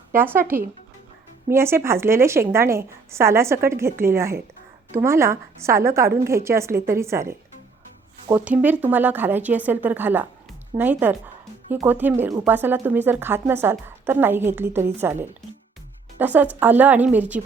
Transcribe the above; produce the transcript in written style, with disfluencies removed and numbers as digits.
त्यासाठी मी असे भाजलेले शेंगदाणे सालासकट घेतलेले आहेत. तुम्हाला सालं काढून घ्यायचे असले तरी चालेल. कोथिंबीर तुम्हाला घालायची असेल तर घाला, नाहीतर ही कोथिंबीर उपासाला तुम्ही जर खात नसाल तर नाही घेतली तरी चालेल. तसंच आलं आणि मिरची.